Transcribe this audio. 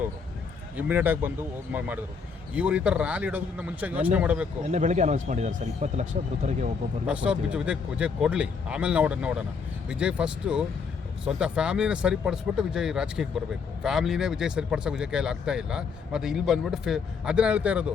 ಅವರು ಇಮ್ಮಿಡಿಯೇಟಾಗಿ ಬಂದು ಮಾಡಿದ್ರು. ಇವ್ರು ಈ ಥರ ರ್ಯಾಲಿ ಇಡೋದಕ್ಕಿಂತ ಮುಂಚೆ ಯೋಚನೆ ಮಾಡಬೇಕು. ನಿನ್ನೆ ಬೆಳಗ್ಗೆ ಅನೌನ್ಸ್ ಮಾಡಿದ್ದಾರೆ ಸರ್, 20 ಲಕ್ಷ ಮೃತರಿಗೆ ಒಬ್ಬೊಬ್ಬರಿಗೆ. ಫಸ್ಟ್ ಅವ್ರು ವಿಜಯ್ ಕೊಡಲಿ, ಆಮೇಲೆ ನೋಡೋಣ ನೋಡೋಣ. ವಿಜಯ್ ಫಸ್ಟು ಸ್ವಂತ ಫ್ಯಾಮ್ಲಿನ ಸರಿಪಡಿಸ್ಬಿಟ್ಟು ವಿಜಯ್ ರಾಜಕೀಯಕ್ಕೆ ಬರಬೇಕು. ಫ್ಯಾಮ್ಲಿನೇ ವಿಜಯ್ ಸರಿಪಡಿಸೋಕೆ ವಿಜಯ್ ಕೈಯಲ್ಲಿ ಆಗ್ತಾ ಇಲ್ಲ. ಮತ್ತು ಇಲ್ಲಿ ಬಂದ್ಬಿಟ್ಟು ಅದನ್ನ ಹೇಳ್ತಾ ಇರೋದು.